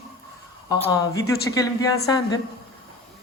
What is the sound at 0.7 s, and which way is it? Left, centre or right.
A woman's voice, centre.